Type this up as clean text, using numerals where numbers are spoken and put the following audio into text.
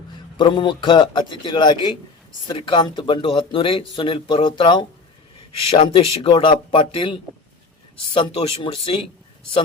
ಪ್ರಮುಖ ಅತಿಥಿಗಳಾಗಿ ಶ್ರೀಕಾಂತ್ ಬಂಡು ಹತ್ನೂರೆ, ಸುನಿಲ್ ಪರ್ವತರಾವ್, ಶಾಂತೇಶ್ ಗೌಡ ಪಾಟೀಲ್, ಸಂತೋಷ್ ಮುಡ್ಸಿ.